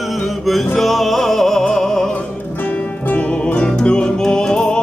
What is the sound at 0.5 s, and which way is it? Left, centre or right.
Music, centre.